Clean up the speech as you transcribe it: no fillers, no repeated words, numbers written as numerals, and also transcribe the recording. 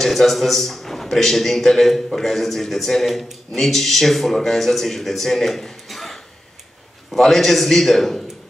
Alegeți astăzi președintele organizației județene, nici șeful organizației județene. Vă alegeți liderul.